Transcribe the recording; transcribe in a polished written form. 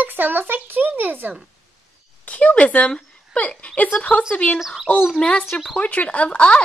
Looks almost like cubism. Cubism? But it's supposed to be an old master portrait of us.